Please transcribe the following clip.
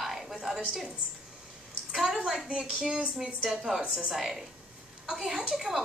With other students. It's kind of like The Accused meets Dead Poets Society. Okay, how'd you come up